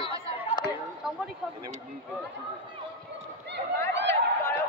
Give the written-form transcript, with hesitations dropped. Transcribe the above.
Somebody come. And then we moved into Two Rivers.